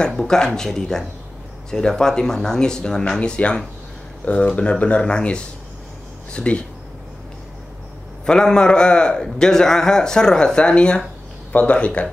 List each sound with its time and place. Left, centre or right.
0.0 s a man's voice: centre
3.2 s speech: left
8.3 s a man's voice: centre